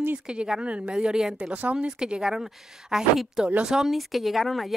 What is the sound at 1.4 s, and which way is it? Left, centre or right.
Speech, right.